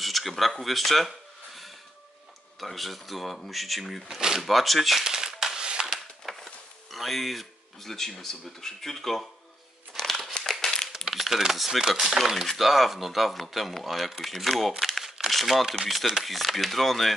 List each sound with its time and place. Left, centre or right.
0.0 s a sound: centre
2.6 s speech: centre
5.0 s a sound: centre
6.2 s speech: centre
9.9 s crumpling: centre
11.1 s speech: centre
14.8 s crumpling: centre
15.9 s speech: centre